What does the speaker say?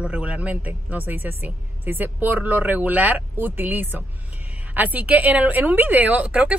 Lo regularmente, no se dice así, se dice por lo regular utilizo. Así que en un video, creo que